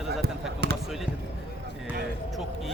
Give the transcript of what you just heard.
Zaten takımıma söyledim. Çok iyi.